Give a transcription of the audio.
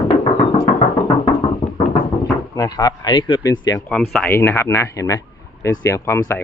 นะครับ อันนี้คือเป็นเสียงความใสนะครับนะ เห็นไหมเป็นเสียงความใส